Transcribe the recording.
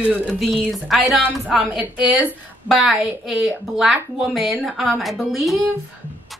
These items. It is by a black woman, I believe.